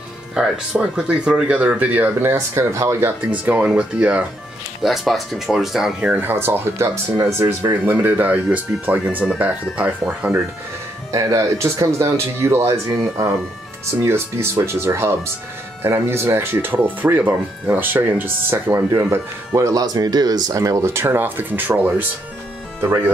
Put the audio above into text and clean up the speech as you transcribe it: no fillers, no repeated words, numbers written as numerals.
Alright, just want to quickly throw together a video. I've been asked kind of how I got things going with the Xbox controllers down here and how it's all hooked up, seeing as there's very limited USB plugins on the back of the Pi 400. And it just comes down to utilizing some USB switches or hubs. And I'm using actually a total of 3 of them, and I'll show you in just a second what I'm doing. But what it allows me to do is I'm able to turn off the controllers, the regular